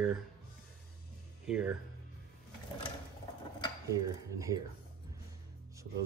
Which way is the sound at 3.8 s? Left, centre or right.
Centre.